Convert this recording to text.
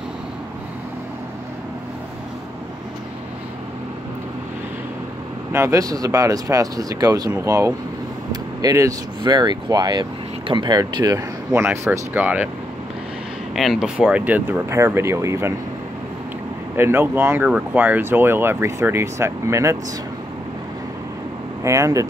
Now this is about as fast as it goes in low. It is very quiet compared to when I first got it, and before I did the repair video even. It no longer requires oil every 30 minutes, and it